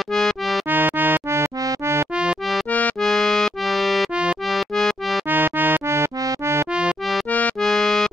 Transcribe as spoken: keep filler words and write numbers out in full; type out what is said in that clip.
(no speech)